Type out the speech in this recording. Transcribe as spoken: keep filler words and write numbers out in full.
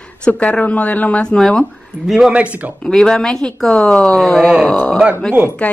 Su carro, un modelo más nuevo. Viva México. ¡Viva México! Evet. Bak bu. México.